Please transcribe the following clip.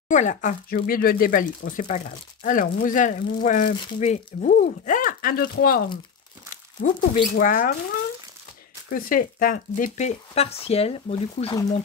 Voilà, ah, j'ai oublié de le déballer. Bon, c'est pas grave. Alors, vous pouvez, 1, 2, 3, vous pouvez voir que c'est un DP partiel. Bon, du coup, je vous le montre.